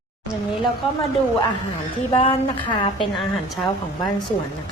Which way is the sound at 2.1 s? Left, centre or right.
Centre.